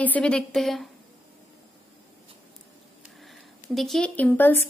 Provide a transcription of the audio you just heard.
इसे भी देखते हैं। देखिए, इम्पल्स।